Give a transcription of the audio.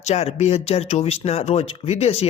4/2024ના રોજ વિદેશી.